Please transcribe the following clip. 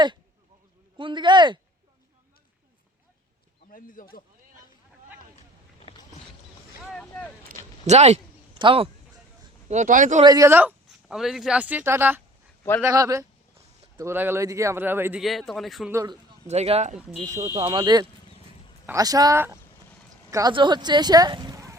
কোন দিকে যাই? থামো। তো টনি, তোমরা এইদিকে যাও, আমরা এইদিকে আসছি। টাটা, পরে দেখা হবে। তো ওরা গেল এইদিকে, আমরা যাবো এইদিকে। তো অনেক সুন্দর জায়গা, দৃশ্য। তো আমাদের আসা কাজও হচ্ছে এসে।